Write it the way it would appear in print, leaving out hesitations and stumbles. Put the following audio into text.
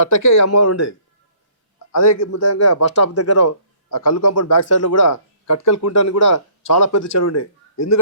కట్టకే అమ్మవారు ఉండేది. అదే విధంగా బస్ స్టాప్ దగ్గర ఆ కళ్ళు కంపెనీ బ్యాక్ సైడ్లో కూడా కట్కల్ కుంటాన్ని కూడా చాలా పెద్ద చెరువు ఉండేది. ఎందుకంటే.